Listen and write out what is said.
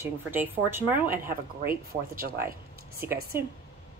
Tune for day 4 tomorrow and have a great 4th of July. See you guys soon.